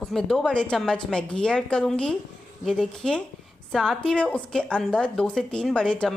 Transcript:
उसमें 2 बड़े चम्मच मैं घी ऐड करूँगी। ये देखिए, साथ ही मैं उसके अंदर 2 से 3 बड़े चम्मच।